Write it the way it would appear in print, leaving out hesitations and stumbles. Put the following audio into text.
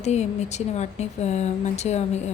మిర్చిని వాటిని మంచిగా.